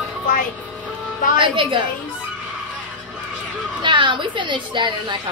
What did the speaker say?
Like 5 Okay, go. days. Nah, we finished that in like a